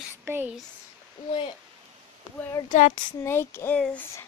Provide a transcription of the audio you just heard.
Space where that snake is.